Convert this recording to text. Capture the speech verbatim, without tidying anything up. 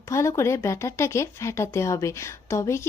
ভালো করে ব্যাটারটাকে ফেটাতে হবে, তবেই।